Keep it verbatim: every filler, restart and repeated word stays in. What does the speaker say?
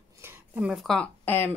Then we've got um,